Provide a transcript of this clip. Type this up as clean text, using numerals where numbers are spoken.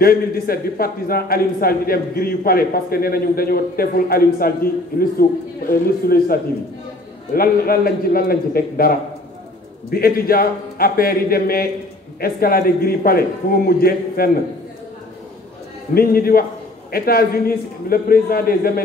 2017 bi partisan Alioune Sall di dem grille yu palais, parce que nee nañu dañoo deful Alioune Sall ci liste législative yi. Lan lañ ci teg? Dara. Bi étudiant APR yi demee escalade grille palais, fu mu mujjee? Fenn. Nit ñi di wax États-Unis, le président des.